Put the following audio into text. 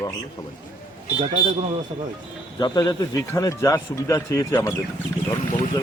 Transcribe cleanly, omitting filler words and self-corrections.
হলো সবাইকে। যাতায়াতের কোনো ব্যবস্থা করা হয়েছে? যাতায়াতে যেখানে যা সুবিধা চেয়েছে আমাদের দিক থেকে, ধরুন বহু জায়গায়।